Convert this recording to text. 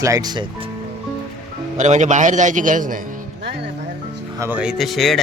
Lights आहेत. बरं, म्हणजे बाहेर जायची गरज नाही. नाही, बाहेर. हा बघा, इथे शेड.